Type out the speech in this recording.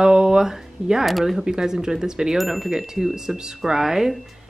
I really hope you guys enjoyed this video. Don't forget to subscribe.